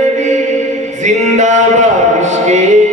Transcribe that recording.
নবী, জিন্দাবাদ ইশকে।